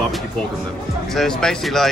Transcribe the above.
Barbecue pork in them. So it's basically